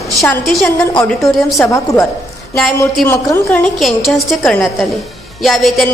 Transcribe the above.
शांतीचंदन auditorium सभागृहात न्यायमूर्ती मकरंद कर्णिक यांच्या हस्ते करण्यात आले. यावेळी त्यांनी.